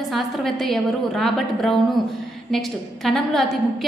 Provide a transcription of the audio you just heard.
శాస్త్రవేత్త ఎవరు? Robert Brown. Next, కణంలో అతి ముఖ్య